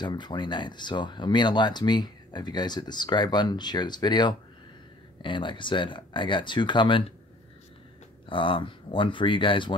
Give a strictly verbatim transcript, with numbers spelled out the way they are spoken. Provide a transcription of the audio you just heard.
December twenty-ninth. So it'll mean a lot to me if you guys hit the subscribe button, share this video. And like I said, I got two coming. Um, one for you guys, one.